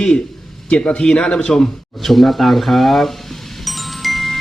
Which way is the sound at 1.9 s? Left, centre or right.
Centre.